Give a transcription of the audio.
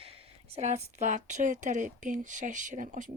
Jest raz, dwa, trzy, cztery, pięć, sześć, siedem, osiem.